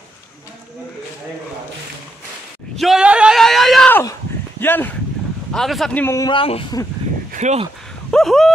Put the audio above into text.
Yo, yo, yo, yo, yo, yo! Ian a·gilsakni mongrang. Yo. Woohoo!